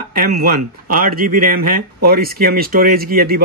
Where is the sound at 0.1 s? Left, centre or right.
Right.